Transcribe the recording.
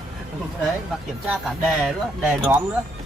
Đấy, và kiểm tra cả đề nữa, đề đóm nữa.